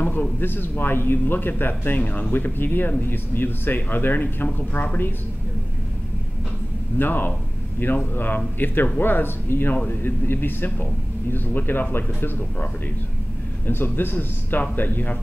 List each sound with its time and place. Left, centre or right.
0.0 s a man's voice: left
7.0 s a man's voice: left
13.7 s a man's voice: left